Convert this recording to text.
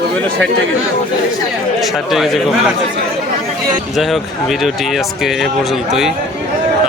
60 টাকা KG copy. যাই হোক, ভিডিওটি আজকে এ পর্যন্তই।